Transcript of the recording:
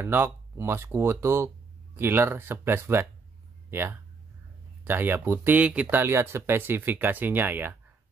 Nox Mosquito Killer 11 watt ya. Cahaya putih, kita lihat spesifikasinya ya.